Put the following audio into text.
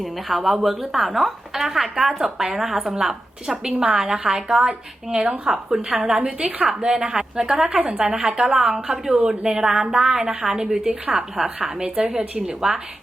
นึงนะคะว่า work หรือเปล่าเนาะเอาละค่ะก็จบไปแล้วนะคะสำหรับที่ช้อปปิ้งมานะคะ ก็ยังไงต้องขอบคุณทางร้าน Beauty Club ด้วยนะคะ แล้วก็ถ้าใครสนใจนะคะ ก็ลองเข้าไปดูในร้านได้นะคะใน Beauty Club สาขา Major โยธินหรือว่า